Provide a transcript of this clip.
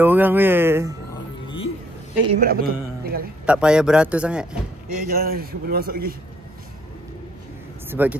Orang weh. Eh, Imran apa tu? Tinggal eh. Tak payah beratur sangat. Eh, jangan, belum masuk lagi. Sebab kita